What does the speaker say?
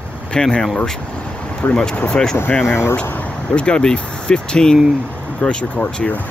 Panhandlers, pretty much professional panhandlers. There's got to be 15 grocery carts here.